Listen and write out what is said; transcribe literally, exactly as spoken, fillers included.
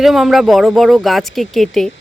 এরকম আমরা বড় বড় গাছকে কেটে।